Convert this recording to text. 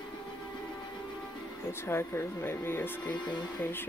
Hitchhikers may be escaping patients.